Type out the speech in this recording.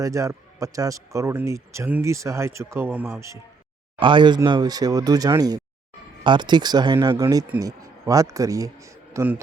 1050 કરોડની જંગી સહાય ચૂકવવામાં આવશે. આ યોજના વિશે વધુ જાણીએ. આર્થિક સહાયના ગણિતની વાત કરીએ તો.